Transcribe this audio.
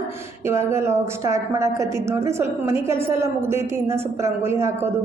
ಇವಾಗ log start ಮಾಡಾಕತ್ತಿದ್ದು ನೋಡ್ರಿ. ಸ್ವಲ್ಪ ಮನೆ ಕೆಲಸ ಎಲ್ಲ ಮುಗ್ದೈತಿ, ಇನ್ನೂ ಸ್ವಲ್ಪ ರಂಗೋಲಿ ಹಾಕೋದು.